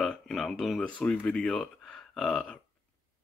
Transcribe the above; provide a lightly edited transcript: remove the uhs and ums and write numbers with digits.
You know, I'm doing the three video.